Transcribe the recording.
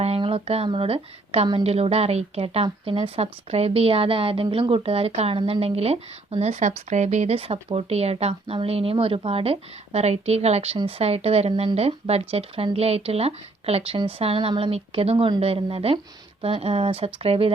അഭിപ്രായങ്ങളൊക്കെ നമ്മളോട് കമൻറ്റിലൂടെ അറിയിക്കുക കേട്ടോ. പിന്നെ സബ്സ്ക്രൈബ് ചെയ്യാതെ ഏതെങ്കിലും കൂട്ടുകാർ കാണുന്നുണ്ടെങ്കിൽ ഒന്ന് സബ്സ്ക്രൈബ് ചെയ്ത് സപ്പോർട്ട് ചെയ്യുക കേട്ടോ. നമ്മൾ ഇനിയും ഒരുപാട് വെറൈറ്റി കളക്ഷൻസായിട്ട് വരുന്നുണ്ട്. ബഡ്ജറ്റ് ഫ്രണ്ട്ലി ആയിട്ടുള്ള കളക്ഷൻസാണ് നമ്മൾ മിക്കതും കൊണ്ടുവരുന്നത്. അപ്പോൾ സബ്സ്ക്രൈബ് ചെയ്ത.